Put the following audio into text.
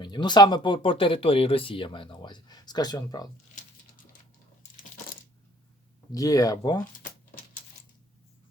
Ну, саме по території Росії я маю на увазі. Скажіть вам правду. Гебо.